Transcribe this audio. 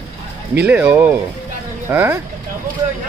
मिले हो? हाँ।